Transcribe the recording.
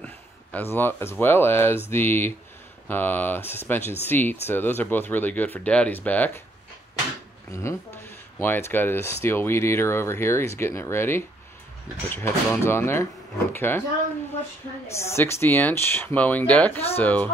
as well as the suspension seat. So those are both really good for Daddy's back. Mm-hmm. Wyatt's got his Stihl weed eater over here. He's getting it ready. You put your headphones on there. Okay. 60-inch mowing deck. So